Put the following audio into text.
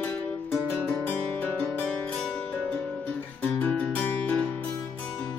(no speech)